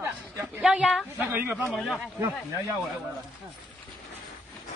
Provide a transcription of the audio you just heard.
要压。那个一个帮忙压，你要压我来，我来。